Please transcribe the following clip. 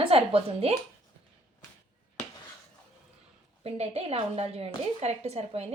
సరిపోతుంది. పిండి అయితే ఇలా ఉండాలి చూడండి, కరెక్ట్ సరిపోయింది.